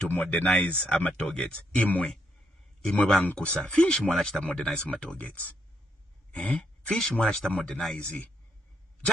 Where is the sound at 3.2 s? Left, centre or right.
Left.